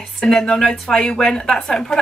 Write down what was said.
And then they'll notify you when that certain product